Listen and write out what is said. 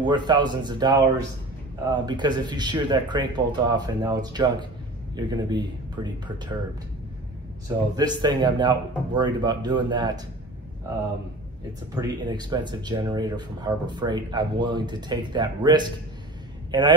Worth thousands of dollars, because if you shear that crank bolt off and now it's junk, you're gonna be pretty perturbed. So this thing, I'm not worried about doing that. It's a pretty inexpensive generator from Harbor Freight. I'm willing to take that risk. And I